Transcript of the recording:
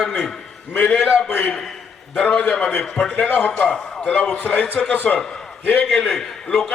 मेलेला बैल दरवाजामध्ये पडलेला होता, त्याला उचलायचं कसं? हे गेले लोक.